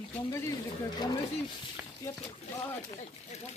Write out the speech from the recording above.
কম বেশি কম বেশি।